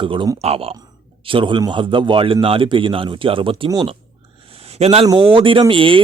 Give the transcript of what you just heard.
ആവാം. ഷർഹുൽ മുഹദ്ദബ് വാള്യം 4 പേജ് 463. എന്നാൽ മോതിരം